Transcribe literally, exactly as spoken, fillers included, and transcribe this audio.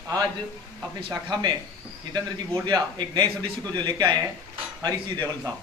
आज अपनी शाखा में जितेंद्र जी बोर्दिया एक नए सदस्य को जो लेके आए हैं, हरीश जी देवल साहब।